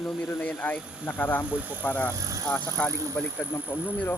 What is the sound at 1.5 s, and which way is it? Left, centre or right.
Speech, right.